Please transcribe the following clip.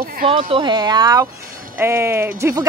Foto real, divulgação.